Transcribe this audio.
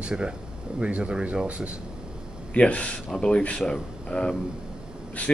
Consider these other resources? Yes, I believe so.